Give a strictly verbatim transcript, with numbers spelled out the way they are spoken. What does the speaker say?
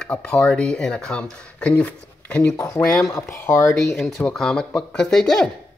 A party in a com? Can you can you cram a party into a comic book? Because they did.